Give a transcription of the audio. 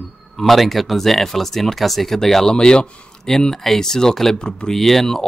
Marinka Gaza ee Falastiin markaasi ka dagaalamayo in ay sidoo kale burburiyeen.